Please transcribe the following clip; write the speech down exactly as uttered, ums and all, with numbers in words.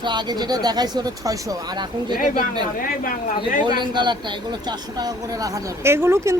আগে যেটা দেখাইছি ওটা ছয়শো, আর এখন যেটা দেখবেন গোল্ডেন কালারটা, এগুলো চারশো টাকা করে রাখা যাবে। এগুলো কিন্তু।